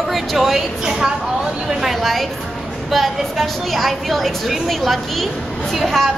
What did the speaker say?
Overjoyed to have all of you in my life, but especially I feel extremely lucky to have